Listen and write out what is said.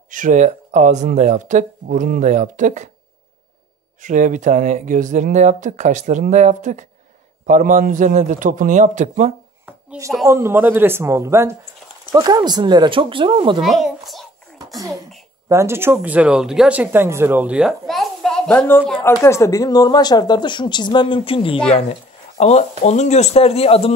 Şuraya ağzını da yaptık. Burnunu da yaptık. Şuraya bir tane gözlerini de yaptık. Kaşlarını da yaptık. Parmağının üzerine de topunu yaptık mı? Güzel. İşte 10 numara bir resim oldu. Ben bakar mısın Lera? Çok güzel olmadı mı? Hayır, küçük. Bence çok güzel oldu. Gerçekten güzel oldu ya. Arkadaşlar benim normal şartlarda şunu çizmem mümkün değil yani. Ama onun gösterdiği adım.